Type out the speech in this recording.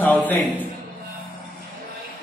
1000.